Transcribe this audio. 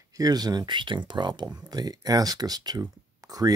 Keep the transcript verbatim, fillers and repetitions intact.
Here's an interesting problem. They ask us to create